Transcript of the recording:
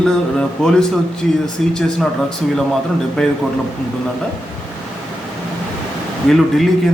పోలీసులు వచ్చి సీజ్ చేసిన డ్రగ్స్ వీళ్ళ మాత్రం 75 కోట్లు ఉంటుందంట. వీళ్ళు ఢిల్లీ.